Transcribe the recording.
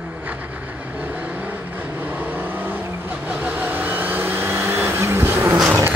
(no speech)